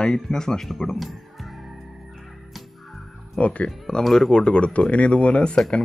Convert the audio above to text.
Tightness നഷ്ടപ്പെടും. Okay, നമ്മളൊരു coat കൊടുത്തു. ഇനി ഇതുപോലെ സെക്കൻഡ്